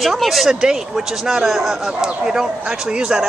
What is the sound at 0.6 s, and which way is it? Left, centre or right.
Speech, centre.